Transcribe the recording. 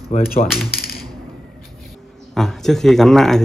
Với chuẩn. Trước khi gắn lại.